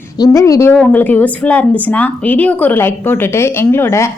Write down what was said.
இந்த வீடியோ உங்களுக்கு யூஸ்ஃபுல்லாக இருந்துச்சுன்னா வீடியோக்கு ஒரு லைக் போட்டுட்டு எங்களோட